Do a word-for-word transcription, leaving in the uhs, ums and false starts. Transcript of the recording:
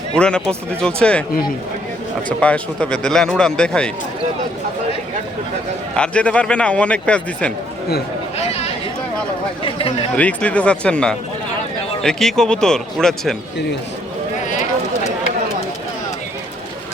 উড়ানের প্রস্তুতি চলছে। আচ্ছা, পায়ে সুতা বেঁধে লেন, উড়ান দেখাই। আর যেতে পারবে না, অনেক প্যাচ দিছেন, রিস্ক নিতে চাচ্ছেন না। এ কি কবুতর উড়াচ্ছেন?